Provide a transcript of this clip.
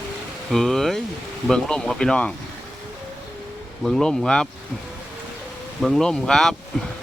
เฮ้ย เบิ่งลมครับพี่น้อง เบิ่งลมครับ เบิ่งลมครับ